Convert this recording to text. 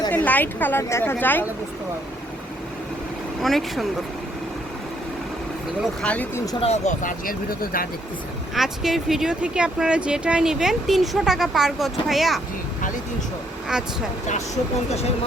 Light colour দেখা যায়। তাহলে বুঝতে পারবেন। অনেক সুন্দর। এগুলো খালি 300 টাকা গজ, আজকের ভিডিওতে যা দেখতেছেন। আজকের ভিডিও থেকে আপনারা যেটাই নেবেন 300 টাকা পার গজ ভাইয়া। জি, খালি 300। আচ্ছা। 450-এর।